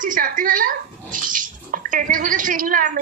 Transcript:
রাত্রিবেলা? সেজে গুজে ফিরলাম।